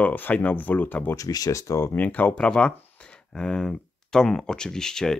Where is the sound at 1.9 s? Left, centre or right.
Left.